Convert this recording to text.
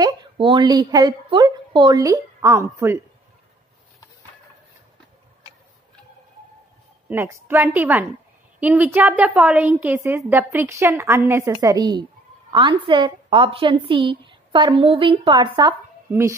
Only helpful, wholly harmful. Next, 21. In which of the following cases the friction unnecessary? Answer option C, for moving parts of machine.